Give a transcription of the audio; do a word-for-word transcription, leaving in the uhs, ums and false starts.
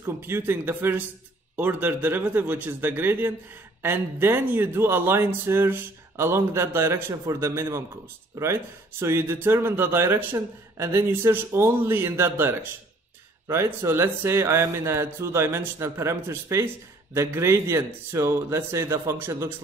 Computing the first order derivative, which is the gradient, and then you do a line search along that direction for the minimum cost, right? So you determine the direction and then you search only in that direction, right? So let's say I am in a two-dimensional parameter space, the gradient, so let's say the function looks